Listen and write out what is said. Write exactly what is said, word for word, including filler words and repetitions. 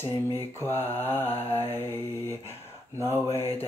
See me cry. No way.